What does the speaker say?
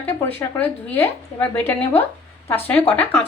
পরিষ্কার করে ধুয়ে এবার বেটে নেব। তার সঙ্গে কটা কাঁচা।